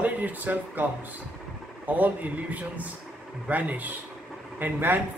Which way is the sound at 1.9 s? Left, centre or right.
Right.